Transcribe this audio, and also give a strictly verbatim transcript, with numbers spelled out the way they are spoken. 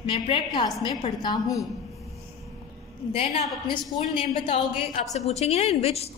मैं prep class में पढ़ता हूँ। Then आप अपने स्कूल नेम बताओगे, आपसे पूछेंगे ना इन विच।